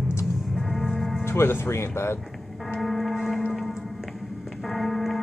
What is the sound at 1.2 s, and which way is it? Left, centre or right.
Speech, left.